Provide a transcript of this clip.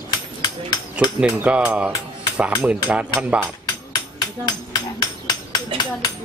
ชุดหนึ่งก็30,000 จาน1,000 บาท